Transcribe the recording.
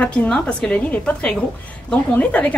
Rapidement parce que le livre n'est pas très gros. Donc on est avec